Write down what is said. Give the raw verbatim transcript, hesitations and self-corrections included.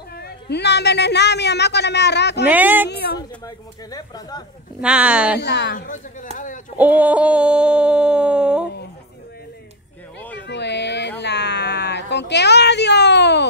No, hombre, no es nada, mi mamá cuando me agarraba con Next. Nada. Oh. Juela. ¿Con qué odio?